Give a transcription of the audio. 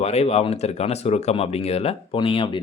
வரைவு ஆவணத்திற்கான சுருக்கம் அப்படிங்கிறதுல போனீங்க அப்படின்னா.